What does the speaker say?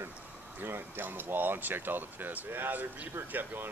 He went down the wall and checked all the piss. Yeah, their beeper kept going.